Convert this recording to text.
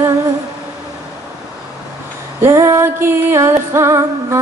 להגיע לכאן.